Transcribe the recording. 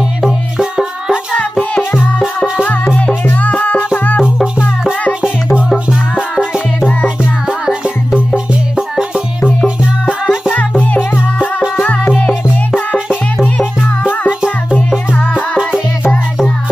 विनाश के हारे। आवहु पवन कुमार गजानन, विघ्न विनाश के हारे, विघ्न विनाश के हारे।